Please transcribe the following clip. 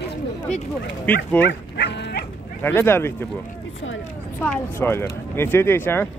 Pitbull. Pitbull. Nə qədərlikdir bu? 3 aylıq. 3 aylıq. 3 aylıq. Neçə deyirsən?